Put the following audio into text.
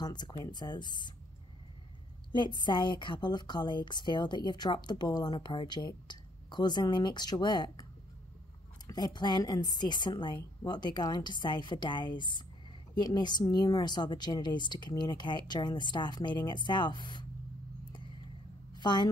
Consequences. Let's say a couple of colleagues feel that you've dropped the ball on a project, causing them extra work. They plan incessantly what they're going to say for days, yet miss numerous opportunities to communicate during the staff meeting itself. Finally,